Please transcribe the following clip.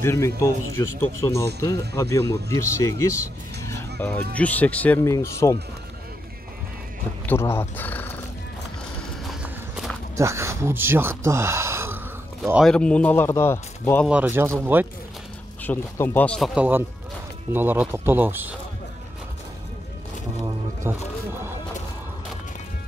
1996, объему 1.8, 180 000 сом деп турат. Так, бул жакта айрым унааларда баалары жазылбайт, ошондуктан баасы такталган унааларга токтолобуз. Так.